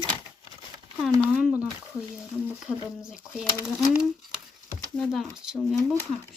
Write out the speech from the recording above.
Hemen buna koyuyorum. Bu kabımıza koyalım. Neden açılmıyor bu? Ha.